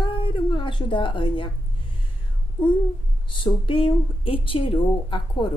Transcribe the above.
A ajudar a Anja. Um subiu e tirou a coroa.